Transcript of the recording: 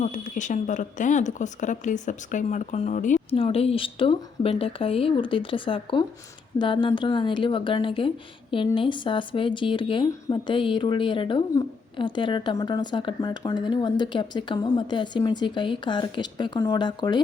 Notification ಬರುತ್ತೆ. ಅದಕ್ಕೋಸ್ಕರ please subscribe ಮಾಡ್ಕೊಂಡು ನೋಡಿ. ನೋಡಿ, ಇಷ್ಟು ಬೆಂಡೆಕಾಯಿ ಹುರಿದಿದ್ರೆ ಸಾಕು. ಅದಾದ ನಂತರ ನಾನಿಲ್ಲಿ ಒಗ್ಗರಣೆಗೆ ಎಣ್ಣೆ, ಸಾಸಿವೆ, ಜೀರಿಗೆ ಮತ್ತು ಈರುಳ್ಳಿ ಎರಡು ಮತ್ತು ಎರಡು ಟೊಮೆಟೊನ ಸಹ ಕಟ್ ಮಾಡಿಟ್ಕೊಂಡಿದ್ದೀನಿ. ಒಂದು ಕ್ಯಾಪ್ಸಿಕಮ್ಮು ಮತ್ತು ಹಸಿಮೆಣ್ಸಿಕಾಯಿ ಖಾರಕ್ಕೆ ಎಷ್ಟು ಬೇಕೋ ನೋಡಿ ಹಾಕ್ಕೊಳ್ಳಿ.